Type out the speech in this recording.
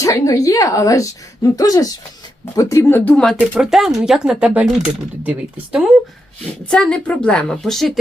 Звичайно, є, але ж, ну, теж ж потрібно думати про те, ну, як на тебе люди будуть дивитись. Тому це не проблема. Пошити.